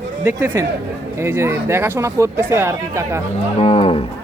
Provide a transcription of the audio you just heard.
দেখতেছেন, এই যে দেখাশোনা করতেছে আর কি কাকা।